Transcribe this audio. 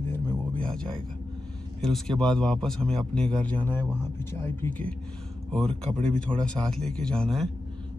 देर में वो भी आ जाएगा। फिर उसके बाद वापस हमें अपने घर जाना है, वहाँ पे चाय पी के और कपड़े भी थोड़ा साथ लेके जाना है।